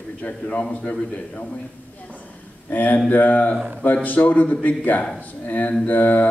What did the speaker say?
Rejected almost every day, don't we? Yes. And but so do the big guys. And